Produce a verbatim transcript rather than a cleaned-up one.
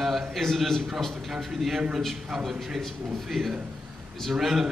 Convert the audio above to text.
Uh, as it is across the country, the average public transport fare is around about.